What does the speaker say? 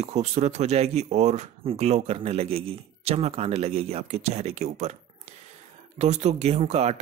खूबसूरत हो जाएगी और ग्लो करने लगेगी, चमक आने लगेगी आपके चेहरे के ऊपर। दोस्तों, गेहूं का आटा।